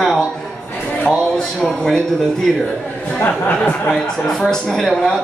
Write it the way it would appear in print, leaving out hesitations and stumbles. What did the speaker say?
Out, all the smoke went into the theater. Right, so the first night I went out.